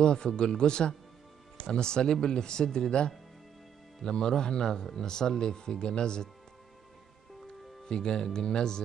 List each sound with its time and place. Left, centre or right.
0.0 s speech: left
4.0 s speech: left
7.8 s speech: left